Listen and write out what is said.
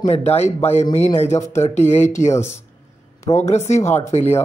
May die by a mean age of 38 years. Progressive heart failure.